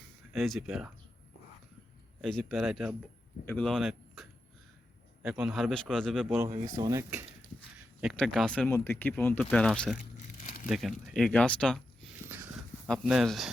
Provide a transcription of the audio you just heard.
এই যে পেয়ারা, এই যে পেয়ারা, এটা এগুলো অনেক এখন হারভেস্ট করা যাবে, বড় হয়ে গেছে অনেক। একটা গাছের মধ্যে কি পর্যন্ত পেয়ারা আছে দেখেন। এই গাছটা আপনার।